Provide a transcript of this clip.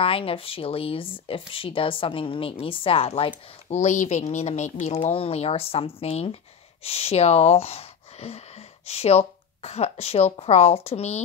If she leaves, if she does something to make me sad, like leaving me to make me lonely or something, she'll crawl to me.